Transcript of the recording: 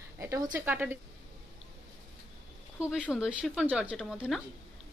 এটা হচ্ছে কাটা, খুবই সুন্দর শিফন জর্জেটের মধ্যে না?